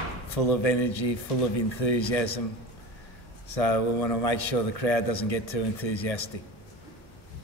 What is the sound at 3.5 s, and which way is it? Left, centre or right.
A man's voice, left.